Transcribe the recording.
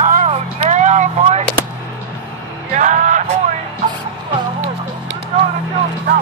Oh, yeah, boy. Yeah, boy.